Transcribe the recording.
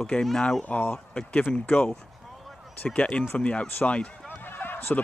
Game now are a give and go to get in from the outside. So the